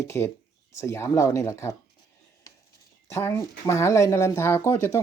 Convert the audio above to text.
เขตสยามเรานี่แหละครับ ทางมหาลัยนาลันทาก็จะต้อง